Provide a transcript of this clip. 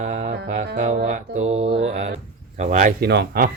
ภะคะวะโต ถวายพี่น้อง เอา